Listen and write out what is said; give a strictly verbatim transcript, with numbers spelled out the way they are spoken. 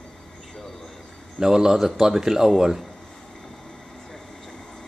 لا والله هذا الطابق الأول.